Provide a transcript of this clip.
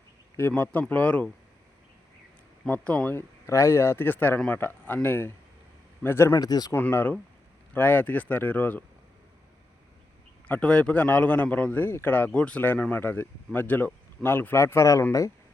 ఈ మొత్తం ఫ్లోరు మొత్తం రాయి అతికిస్తారనమాట. అన్ని మెజర్మెంట్ తీసుకుంటున్నారు, రాయి అతికిస్తారు ఈరోజు. అటువైపుగా 4వ నెంబర్ ఉంది. ఇక్కడ గూడ్స్ లైన్ అనమాట. అది మధ్యలో 4 ప్లాట్ఫారాలు ఉన్నాయి.